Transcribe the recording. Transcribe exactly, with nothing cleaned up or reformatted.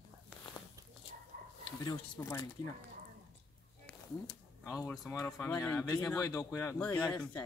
Bre, o știți pe Valentina? Hmm? Aoleu, să moară familia mea. Aveți nevoie de ochelari. Măi, asta.